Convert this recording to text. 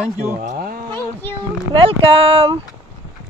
Thank you. Welcome.